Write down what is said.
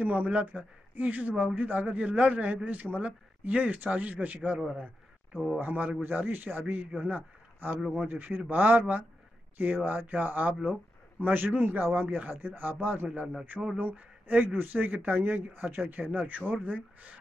मामलात का। इसके बावजूद अगर ये लड़ रहे हैं तो इसका मतलब ये इस साजिश का शिकार हो रहे हैं। तो हमारी गुजारिश है अभी जो है ना आप लोगों से फिर बार बार कि अच्छा आप लोग मजलूम के अवाम की खातिर आपस में लड़ना छोड़ दो, एक दूसरे की टांगें अच्छा खींचना छोड़ दें।